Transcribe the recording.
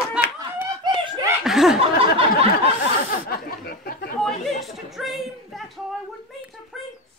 I used to dream that I would meet a prince.